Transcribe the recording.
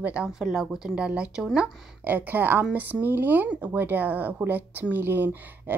በጣም ፍላጎት እንዳላቸውና ከ5 ሚሊየን ወደ 2 ሚሊየን።